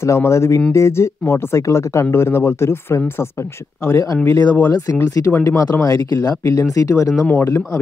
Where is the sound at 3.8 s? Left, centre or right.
Left.